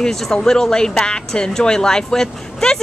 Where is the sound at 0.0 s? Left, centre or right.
Centre.